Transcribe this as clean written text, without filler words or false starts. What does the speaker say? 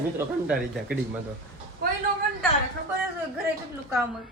મિત્રો કંટાળી ગયા ઘડીકમાં તો. કોઈનો કંટાળે, ખબર જ હોય ઘરે કેટલું કામ હોય.